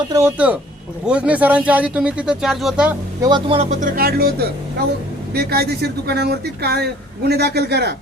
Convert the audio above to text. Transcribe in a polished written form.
पत्र होतं भोजने सरांच्या आधी तुम्ही तिथं चार्ज होता तेव्हा तुम्हाला पत्र काढलं होतं का बेकायदेशीर दुकानांवरती काय गुन्हे दाखल करा.